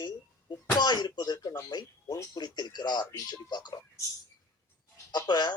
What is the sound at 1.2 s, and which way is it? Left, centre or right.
Speech, left.